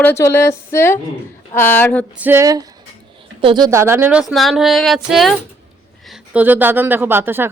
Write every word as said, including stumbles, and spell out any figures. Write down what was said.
করে চলে এসছে। আর হচ্ছে তোজো দাদানেরও স্নান হয়ে গেছে। তোজো দাদান দেখো বাতাসা।